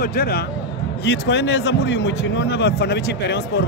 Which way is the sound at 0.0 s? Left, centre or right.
Left.